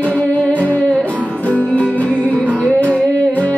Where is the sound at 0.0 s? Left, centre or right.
Left.